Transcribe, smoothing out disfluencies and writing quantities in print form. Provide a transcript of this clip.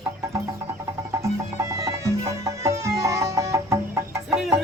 சிறையில்.